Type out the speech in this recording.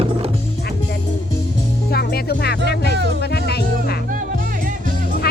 อันนั้น ช่องแม่สุภาพนั่งไลฟ์สดมาท่านใดอยู่ค่ะ